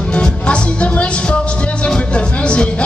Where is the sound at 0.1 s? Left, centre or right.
Left.